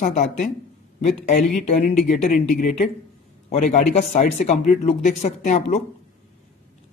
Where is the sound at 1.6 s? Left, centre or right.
Left.